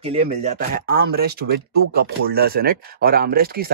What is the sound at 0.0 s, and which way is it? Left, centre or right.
Speech, centre.